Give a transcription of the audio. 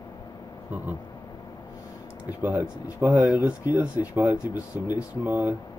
Ich behalte sie. Ich riskiere es, ich behalte sie bis zum nächsten Mal.